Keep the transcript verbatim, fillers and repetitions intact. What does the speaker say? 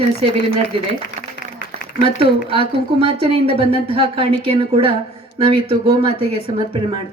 ಸೇವೆಯಲ್ಲಿ ನಡೆದಿದೆ. ಮತ್ತು ಆ ಕುಂಕುಮಾರ್ಚನೆಯಿಂದ ಬಂದಂತಹ ಕಾಣಿಕೆಯನ್ನು ಕೂಡ ನಾವಿತ್ತು ಗೋಮಾತೆಗೆ ಸಮರ್ಪಣೆ ಮಾಡ್ತೇವೆ.